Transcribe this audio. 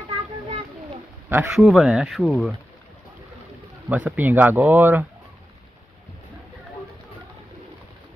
A chuva, né? A chuva. Começa a pingar agora.